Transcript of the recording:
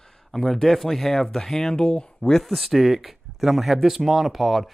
I'm going to definitely have the handle with the stick. Then I'm going to have this monopod.